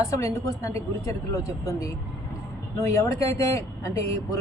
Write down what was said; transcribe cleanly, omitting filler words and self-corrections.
Trouble ఎందుకు వస్తుందంటే గురు చరిత్రలో చెప్తుంది, నువ్వు ఎవరికైతే అంటే.